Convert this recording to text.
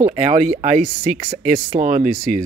Audi A6 S-Line this is.